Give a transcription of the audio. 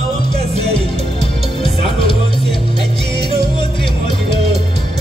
Wɔnkasa yi. Saa na wɔteɛ. Agyi no wɔ tirim ɔde.